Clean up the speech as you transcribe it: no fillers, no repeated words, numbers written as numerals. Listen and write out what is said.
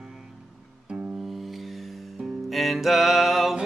And I